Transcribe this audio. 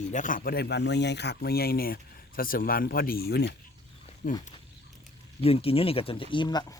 แล้วค่ะบ่ได้ว่าหน่วยใหญ่คักหน่วยใหญ่เนี่ยสะเสริมวานพอดีอยู่เนี่ย ยืนกินอยู่นี่ก็จนจะอิ่มละ